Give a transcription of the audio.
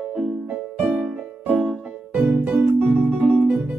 (no speech)